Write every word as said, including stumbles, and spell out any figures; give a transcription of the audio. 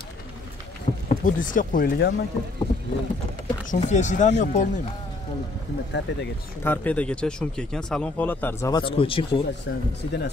Bu diska qo'yilganmi, aka? Шумка eshikdanmi yo полный mi? Nima, torpedagacha. Torpedagacha шумка ekan. Salon holatlari заводской чехол. Сиденье.